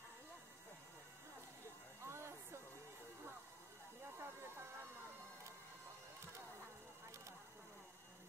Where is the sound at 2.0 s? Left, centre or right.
Right.